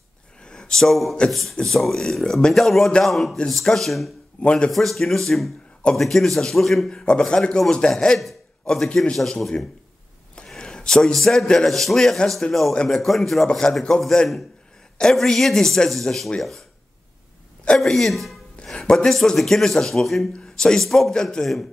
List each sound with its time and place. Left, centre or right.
0.4 s a sound: centre
1.3 s a man's voice: centre
4.4 s speech: centre
4.6 s a man's voice: centre
6.9 s a man's voice: centre
10.3 s a sound: centre
11.1 s a man's voice: centre
15.0 s a man's voice: centre
17.7 s a man's voice: centre